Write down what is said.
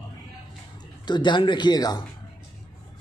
तो ध्यान रखिएगा।